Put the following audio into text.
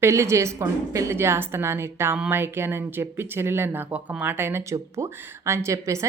పెళ్లి చేస్తున్నాను ఇట్ట అమ్మాయికి అని చెప్పి చెల్లెలని నాకు ఒక్క మాట అయినా చెప్పు అని చెప్పేసి.